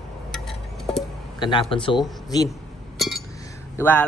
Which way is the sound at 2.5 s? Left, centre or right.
Centre.